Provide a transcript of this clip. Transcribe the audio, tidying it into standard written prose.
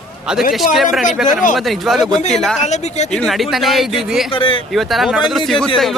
ಅದಕ್ಕೆ ಎಷ್ಟು ಕಿಲೋಮೀಟರ್ ನಡಿಬೇಕು ನಮಗಂತೂ ನಿಜವಾಗ್ಲೂ ಗೊತ್ತಿಲ್ಲ. ಇಲ್ಲಿ ನಡೀತಾನೇ ಇದ್ದೀವಿ. ಇವತ್ತೆಲ್ಲ ನಡೆದ್ರು ಸಿಗುತ್ತಾ ಇಲ್ವೋ.